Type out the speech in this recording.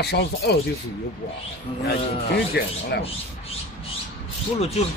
上次二的时候有过，挺简单了。不如就是。